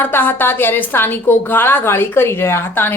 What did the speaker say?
હતા ત્યારે સ્થાનિકો ગાળાગાળી કરી રહ્યા હતા અને